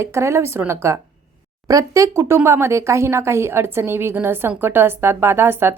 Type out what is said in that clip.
Like करायला विसरू नका. प्रत्येक कुटुंबामध्ये काही ना काही अडचणी, विघ्न, संकट असतात, बाधा असतात.